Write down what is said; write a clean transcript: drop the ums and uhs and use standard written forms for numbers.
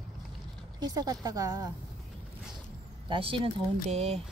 회사 갔다가 날씨는 더운데.